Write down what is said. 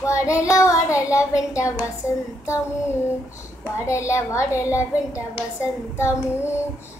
వడల వడల వెంట వసంతము, వడల వడల వెంట వసంతము.